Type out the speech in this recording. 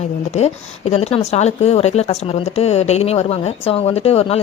இது வந்துட்டு நம்ம ஸ்டாலுக்கு ஒரு ரெகுலர் கஸ்டமர் வந்துட்டு டெய்லியுமே வருவாங்க. ஸோ அவங்க வந்துட்டு ஒரு நாள்.